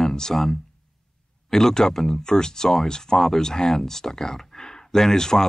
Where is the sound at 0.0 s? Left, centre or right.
Centre.